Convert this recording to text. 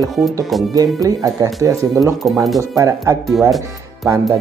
Junto con gameplay, acá estoy haciendo los comandos para activar Panda.